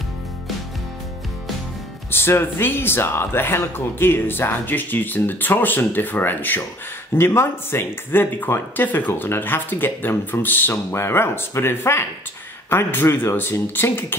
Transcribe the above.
So these are the helical gears that I just used in the Torsen differential. And you might think they'd be quite difficult and I'd have to get them from somewhere else. But in fact, I drew those in Tinkercad.